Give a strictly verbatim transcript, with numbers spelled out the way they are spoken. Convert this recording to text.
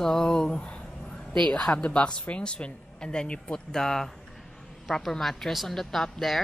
So they have the box springs when, and then you put the proper mattress on the top there.